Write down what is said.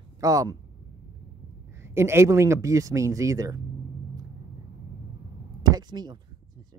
Enabling abuse means either. Text me.